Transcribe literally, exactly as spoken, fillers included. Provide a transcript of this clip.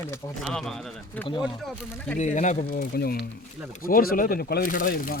கொஞ்சம் இது ஏன்னா இப்போ கொஞ்சம் சோர்ஸ் உள்ளது கொஞ்சம் குலவரிசோட தான் இருக்கும்.